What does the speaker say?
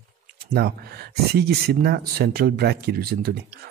Now ꯁꯤꯒꯤꯁꯤꯅ central ꯕ꯭ꯔꯥꯏꯠꯀꯤ ꯔꯤꯖꯟꯗꯨꯅꯤ.